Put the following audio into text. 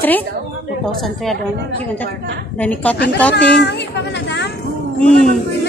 3? 2,300. Dani cutting cutting.